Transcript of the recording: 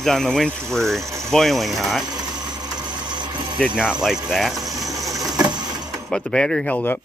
On the winch were boiling hot. Did not like that. But the battery held up.